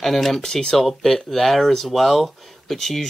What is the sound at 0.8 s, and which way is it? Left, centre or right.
Speech, centre.